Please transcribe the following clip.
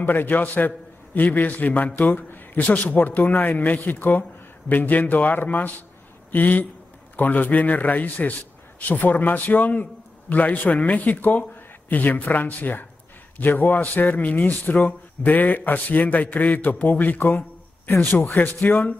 Nombre Joseph Yves Limantour hizo su fortuna en México vendiendo armas y con los bienes raíces. Su formación la hizo en México y en Francia. Llegó a ser ministro de Hacienda y Crédito Público. En su gestión